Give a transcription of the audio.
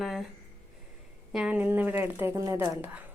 ഞാൻ ഇന്നിവിടെ എടുത്തേക്കുന്നത് കണ്ടോ?